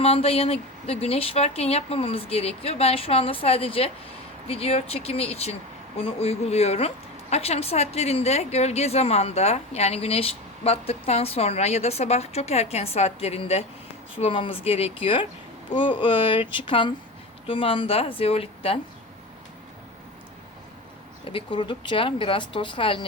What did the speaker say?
Zamanda yanında güneş varken yapmamamız gerekiyor. Ben şu anda sadece video çekimi için bunu uyguluyorum. Akşam saatlerinde gölge zamanda, yani güneş battıktan sonra ya da sabah çok erken saatlerinde sulamamız gerekiyor. Bu çıkan duman da zeolitten. Tabi kurudukça biraz toz haline